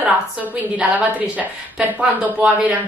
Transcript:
Terrazzo, quindi la lavatrice, per quanto può avere